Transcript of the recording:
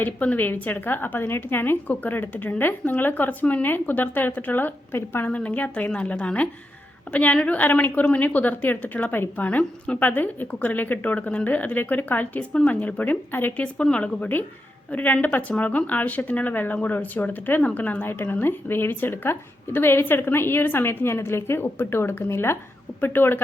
പരിപ്പൊന്ന് വേവിച്ചെടുക്കുക. അപ്പോൾ അതിനായിട്ട് ഞാൻ കുക്കർ എടുത്തിട്ടുണ്ട്. നിങ്ങൾ കുറച്ച് മുന്നേ കുതിർത്തെടുത്തിട്ടുള്ള പരിപ്പാണെന്നുണ്ടെങ്കിൽ അത്രയും നല്ലതാണ്. അപ്പോൾ ഞാനൊരു അരമണിക്കൂർ മുന്നേ കുതിർത്തിയെടുത്തിട്ടുള്ള പരിപ്പാണ്. അപ്പോൾ അത് കുക്കറിലേക്ക് ഇട്ട് കൊടുക്കുന്നുണ്ട്. അതിലേക്കൊരു 1/4 ടീസ്പൂൺ മഞ്ഞൾപ്പൊടിയും 1/2 ടീസ്പൂൺ മുളക് പൊടി, ഒരു 2 പച്ചമുളകും ആവശ്യത്തിനുള്ള വെള്ളം കൂടെ ഒഴിച്ച് കൊടുത്തിട്ട് നമുക്ക് നന്നായിട്ട് തന്നെ ഒന്ന് വേവിച്ചെടുക്കാം. ഇത് വേവിച്ചെടുക്കുന്ന ഈ ഒരു സമയത്ത് ഞാനിതിലേക്ക് ഉപ്പിട്ട് കൊടുക്കുന്നില്ല. ഉപ്പിട്ട്.